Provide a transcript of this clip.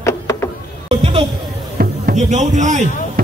Tiếp tục hiệp đấu thứ hai.